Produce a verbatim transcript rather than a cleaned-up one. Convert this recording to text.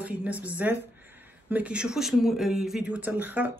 فيه الناس بزاف ما كيشوفوش المو... الفيديو حتى الآخر.